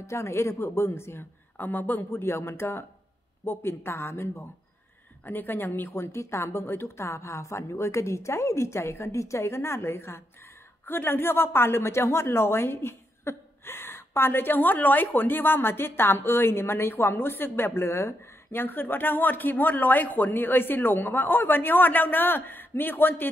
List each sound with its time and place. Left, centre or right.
0.0 s a woman's voice: left
5.2 s a woman's voice: left